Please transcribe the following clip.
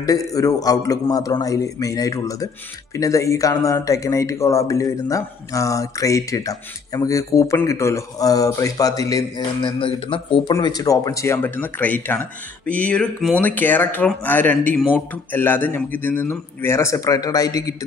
ഒരു ഔട്ട്ലുക്ക് മാത്രമാണ് അതിൽ മെയിനായിട്ടുള്ളത്. പിന്നെ ഇത് ഈ കാണുന്ന ടെക്കനൈറ്റ് കൊളാബിൽ വരുന്ന ക്രേറ്റ് കിട്ടാം. നമുക്ക് കൂപ്പൺ കിട്ടുമല്ലോ, പ്രൈസ് പാത്തിൽ നിന്ന് കിട്ടുന്ന കൂപ്പൺ വെച്ചിട്ട് ഓപ്പൺ ചെയ്യാൻ പറ്റുന്ന ക്രേറ്റാണ്. അപ്പോൾ ഈ ഒരു 3 ക്യാരക്ടറും ആ 2 ഇമോട്ടും അല്ലാതെ നമുക്ക് ഇതിൽ നിന്നും വേറെ സെപ്പറേറ്റഡ് ആയിട്ട് കിട്ടുന്ന.